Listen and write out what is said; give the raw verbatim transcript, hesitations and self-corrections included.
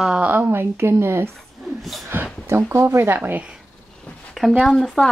Oh my goodness. Don't go over that way. Come down the slide.